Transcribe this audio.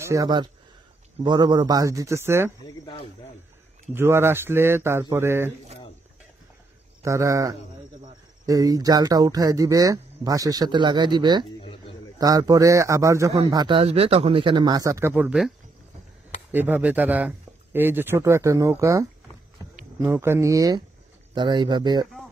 সে আবার বড় বড় বাঁশ দিতেছে। জোয়ার আসলে তারপরে তারা এই জালটা উঠায় দিবে, বাঁশের সাথে লাগাই দিবে। তারপরে আবার যখন ভাটা আসবে তখন এখানে মাছ আটকা পড়বে। এভাবে তারা এই যে ছোট একটা নৌকা নিয়ে তারা এইভাবে।